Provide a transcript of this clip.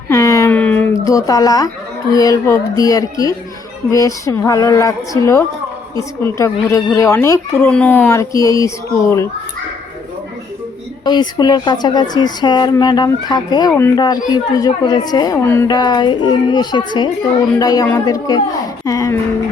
দোতলা 12 অবধি আর কি। বেশ ভালো লাগছিল স্কুলটা ঘুরে ঘুরে, অনেক পুরনো আর কি এই স্কুল। ওই স্কুলের কাছাকাছি স্যার ম্যাডাম থাকে, ওনরা আর কি পুজো করেছে, ওনরা এসেছে, তো ওনরাই আমাদেরকে।